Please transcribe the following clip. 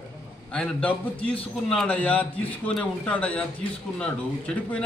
ఆయన డబ్బు తీసుకున్నాడయ్యా, తీసుకునే ఉంటాడయ్యా, తీసుకున్నాడు, చెడిపోయిన.